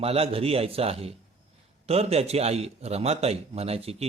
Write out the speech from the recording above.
मला घरी यायचं आहे. तर त्याची आई रमाताई म्हणायची की.